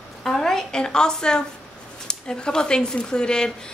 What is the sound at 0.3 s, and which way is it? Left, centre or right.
A woman's voice, centre.